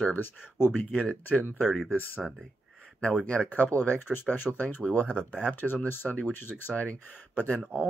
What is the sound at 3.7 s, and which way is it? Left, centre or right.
Speech, left.